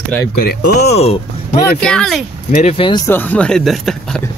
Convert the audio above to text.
Subscribe करें। ओ मेरे fans तो हमारे दर तक आ गए।